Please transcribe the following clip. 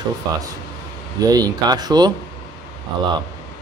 Fácil. E aí, encaixou? Olha lá, ó.